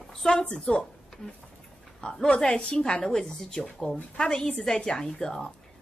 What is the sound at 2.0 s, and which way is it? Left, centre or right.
Speech, centre.